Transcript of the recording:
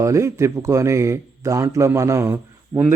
తిప్పుకొని దాంట్లో మనం ముందు.